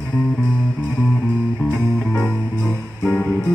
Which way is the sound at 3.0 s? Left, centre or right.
Centre.